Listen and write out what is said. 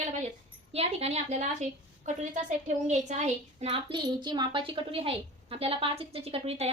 पाहिजेत. या ठिकाणी आपल्याला असे कटोरीचा सेट ठेवून घ्यायचा आहे आणि आपली जी मापाची कटोरी आहे, आपल्याला 5 इंचाची कटोरी तयार.